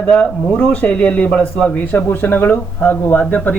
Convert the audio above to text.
ಮೂರೂ ಶೈಲಿಯಲ್ಲಿ ಬಳಸುವ ವೇಷಭೂಷಣಗಳು ಹಾಗೂ ವಾದ್ಯ.